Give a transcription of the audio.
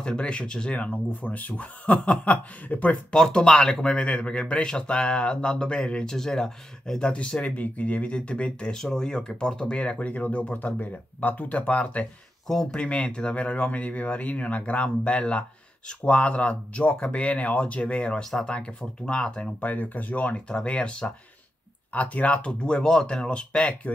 Il Brescia e Cesena non gufo nessuno. E poi porto male, come vedete, perché il Brescia sta andando bene, il Cesena è andato in Serie B, quindi evidentemente è solo io che porto bene a quelli che non devo portare bene. Battute a parte, complimenti davvero agli uomini di Vivarini, una gran bella squadra, gioca bene, oggi è vero, è stata anche fortunata in un paio di occasioni, traversa, ha tirato due volte nello specchio.